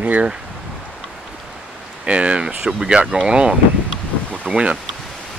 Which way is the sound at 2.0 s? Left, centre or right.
Centre.